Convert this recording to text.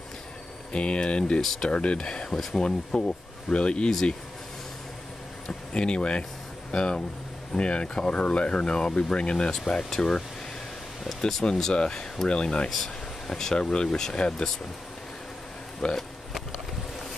And it started with one pull, really easy. Anyway, yeah, I called her, let her know I'll be bringing this back to her. But this one's really nice. Actually, I really wish I had this one. But